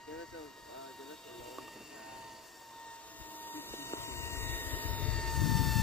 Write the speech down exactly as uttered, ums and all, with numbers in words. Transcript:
Give us a uh, give us a loan for cash.